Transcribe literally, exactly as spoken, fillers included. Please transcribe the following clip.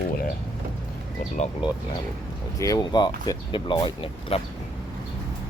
นะ ปลดล็อกรถนะครับผมโอเคผมก็เสร็จเรียบร้อยนะครับ